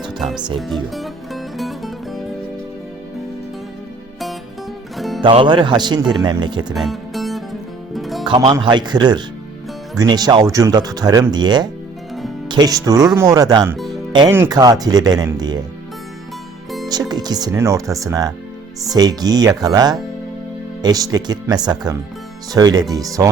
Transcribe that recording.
Tutam sevgi yok. Dağları haşindir memleketimin. Kaman haykırır, güneşi avucumda tutarım diye, keş durur mu oradan en katili benim diye. Çık ikisinin ortasına, sevgiyi yakala, eşlik etme sakın söylediği son.